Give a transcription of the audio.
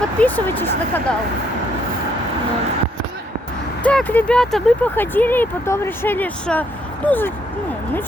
Подписывайтесь на канал. Так, ребята, мы походили и потом решили, что ну, мы.